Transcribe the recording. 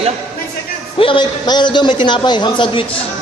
Kuya, may ano doon, may tinapay, ham sandwich.